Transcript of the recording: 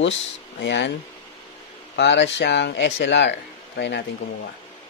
Ayan. Para siyang SLR. Try natin kumuha.